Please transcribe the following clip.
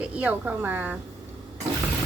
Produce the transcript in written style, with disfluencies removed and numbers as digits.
เอี้ยวเข้ามา